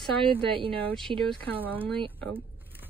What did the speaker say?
Decided that, you know, Cheeto's kind of lonely. Oh.